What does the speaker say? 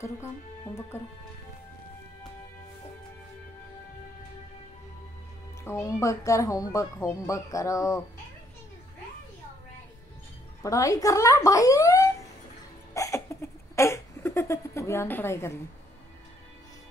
करो काम, होमवर्क करो, होमवर्क कर, होमवर्क होमवर्क करो, पढ़ाई कर ला भाई। अभियान पढ़ाई कर ली।